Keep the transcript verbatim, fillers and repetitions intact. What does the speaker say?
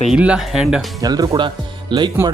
ಇಲ್ಲ. ಆ್ಯಂಡ್ ಎಲ್ಲರೂ ಕೂಡ ಲೈಕ್ ಮಾಡಿ.